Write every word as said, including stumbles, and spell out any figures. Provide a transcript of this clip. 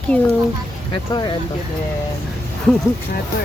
You. Ito or ito? Ito.